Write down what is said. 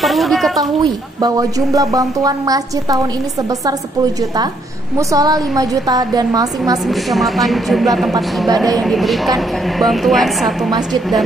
Perlu diketahui bahwa jumlah bantuan masjid tahun ini sebesar 10 juta, musola 5 juta, dan masing-masing kecamatan jumlah tempat ibadah yang diberikan bantuan satu masjid dan